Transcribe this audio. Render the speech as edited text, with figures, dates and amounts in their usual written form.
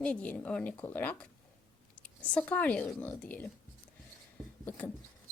Ne diyelim örnek olarak? Sakarya Irmağı diyelim. Bakın.